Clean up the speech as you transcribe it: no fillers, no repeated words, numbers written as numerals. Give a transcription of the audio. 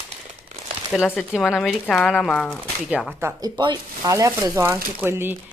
Per la settimana americana, ma figata. E poi Ale ha preso anche quelli.